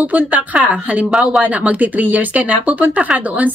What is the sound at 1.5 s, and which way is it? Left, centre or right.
Speech, right.